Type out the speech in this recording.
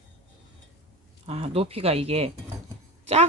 아, 높이가 이게.